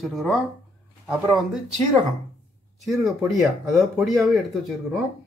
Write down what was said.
வச்சுருக்கிறோம். அப்புறம் வந்து சீரக பொடியாக, அதாவது பொடியாகவே எடுத்து வச்சுருக்கிறோம்.